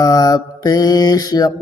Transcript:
পেশ।